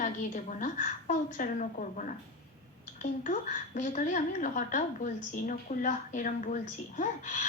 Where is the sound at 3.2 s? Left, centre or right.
Left.